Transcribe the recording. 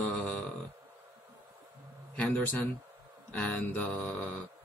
Henderson and.